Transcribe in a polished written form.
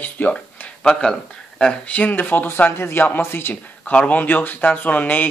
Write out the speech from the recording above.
İstiyor. Bakalım. Şimdi fotosentez yapması için karbondioksitten sonra neye